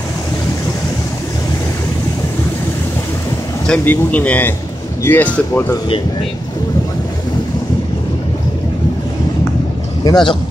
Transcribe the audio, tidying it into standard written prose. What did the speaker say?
쟤 미국이네. US border 그게 있네. 얘나 저.